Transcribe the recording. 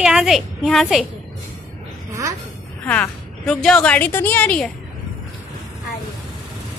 यहाँ से, यहाँ से। हाँ, रुक जाओ, गाड़ी तो नहीं आ रही है? आ रही है।